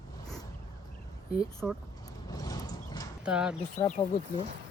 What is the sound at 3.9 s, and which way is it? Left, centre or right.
Speech, centre.